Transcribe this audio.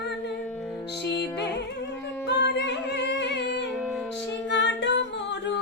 শিবের করে সিঙা ডমরু।